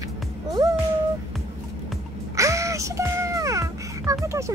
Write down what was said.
Ooh. Ah, Suga! Oh my gosh.